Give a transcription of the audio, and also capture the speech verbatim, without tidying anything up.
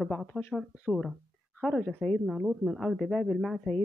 أربعتاشر سورة. خرج سيدنا لوط من أرض بابل مع سيدنا.